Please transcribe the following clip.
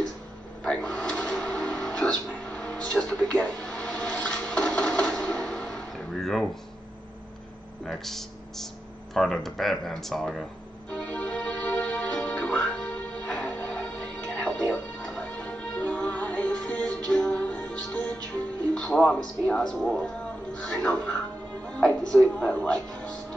Penguin. Trust me, it's just the beginning. Here we go. Next part of the Batman saga. Come on. You can help me up. Life is just a dream. You promised me, Oswald. I know, Ma. I deserve a better life.